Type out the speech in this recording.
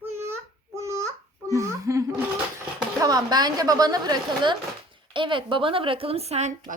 Bunu, bunu, bunu, bunu. Tamam, bence babana bırakalım. Evet, babana bırakalım sen. Bak.